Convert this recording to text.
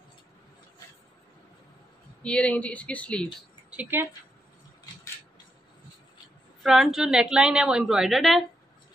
ये रही जी इसकी स्लीव्स, ठीक है। फ्रंट जो नेकलाइन है वो एम्ब्रॉयडर्ड है।